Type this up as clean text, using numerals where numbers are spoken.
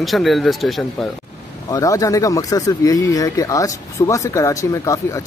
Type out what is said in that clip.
Junction railway station पर। और आज आने का मकसद सिर्फ यही है कि आज सुबह से कराची में काफ़ी।